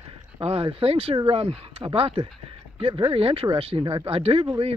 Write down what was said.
Things are about to get very interesting. I do believe